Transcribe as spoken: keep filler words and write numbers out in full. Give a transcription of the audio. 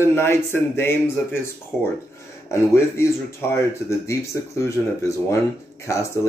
The knights and dames of his court, and with these retired to the deep seclusion of his one castellated.